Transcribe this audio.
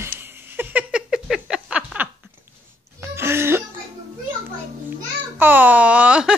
Aw.